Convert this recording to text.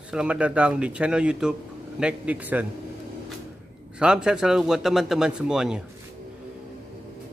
Selamat datang di channel YouTube Nick Dixon. Salam sehat selalu buat teman-teman semuanya.